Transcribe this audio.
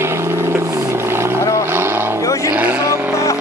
Ano, Jožin z auta.